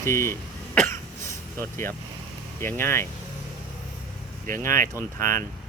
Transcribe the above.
ที่ โทษทีครับ เลี้ยงง่าย เลี้ยงง่ายทนทาน